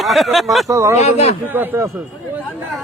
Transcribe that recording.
মাছটা ধরার জন্য কি করতে আছে?